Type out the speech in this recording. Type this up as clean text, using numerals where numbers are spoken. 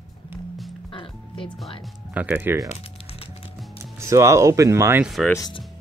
I don't know. Fates Collide. Okay, here you go. So I'll open mine first.